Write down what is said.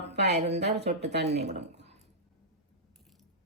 அப்பா இருந்தால் ஒரு சொட்டு தண்ணி விடுங்க.